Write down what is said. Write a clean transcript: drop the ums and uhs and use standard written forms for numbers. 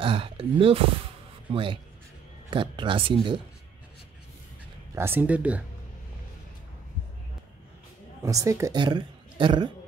À 9 moins 4 racine de 2. On sait que R.